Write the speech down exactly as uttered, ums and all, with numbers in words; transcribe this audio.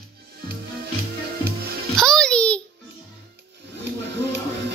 Holy!